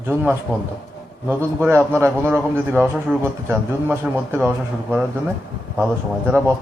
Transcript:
June মাস পর্যন্ত। নতুন করে আপনারা কোনো রকম যদি ব্যবসা শুরু করতে চান, জুন মাসের মধ্যে ব্যবসা শুরু করার জন্য ভালো সময়। যারা